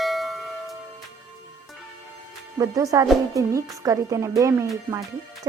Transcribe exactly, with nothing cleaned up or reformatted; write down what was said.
બધું સારી રીતે મિક્સ કરી તેને બે મિનિટ માટે.